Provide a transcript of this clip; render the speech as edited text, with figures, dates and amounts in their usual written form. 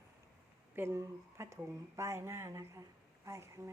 เป็นผ้าถุงป้ายหน้านะคะ ป้ายข้างหน้า